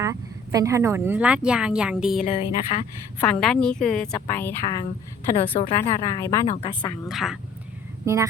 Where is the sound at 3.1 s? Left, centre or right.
Centre.